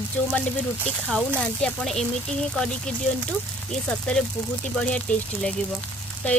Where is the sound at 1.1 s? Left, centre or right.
Centre.